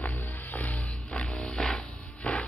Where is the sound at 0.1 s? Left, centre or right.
Left.